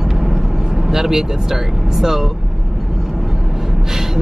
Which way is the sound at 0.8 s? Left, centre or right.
Centre.